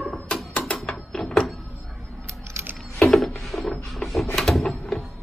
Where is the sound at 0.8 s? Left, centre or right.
Centre.